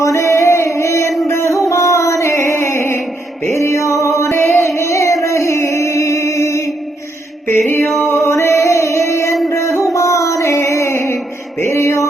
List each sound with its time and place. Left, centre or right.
0.0 s music: left
8.0 s music: left
11.6 s a sound: left